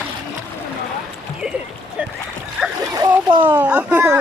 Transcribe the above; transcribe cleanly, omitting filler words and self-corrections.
Oba!